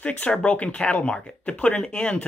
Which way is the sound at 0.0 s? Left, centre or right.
Left.